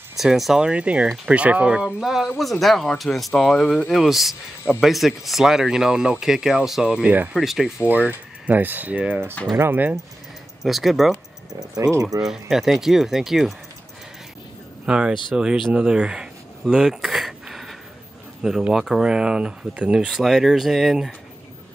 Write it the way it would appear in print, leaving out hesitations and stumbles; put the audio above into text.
To install or anything, or pretty straightforward? No, it wasn't that hard to install. It was a basic slider, you know, no kick out. So I mean, pretty straightforward. Nice. Yeah. So. Right on, man. Looks good, bro. Yeah, thank you, bro. Yeah, thank you. Thank you. All right, so here's another look. Little walk around with the new sliders in.